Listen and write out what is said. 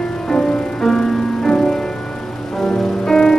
(no speech)